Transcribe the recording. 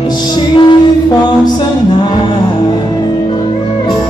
She walks the night.